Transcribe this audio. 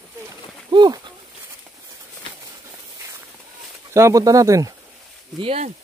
Whew. Saan punta natin? Diyan.